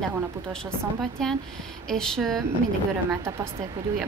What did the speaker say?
Hónap utolsó szombatján, és mindig örömmel tapasztaljuk, hogy újabb.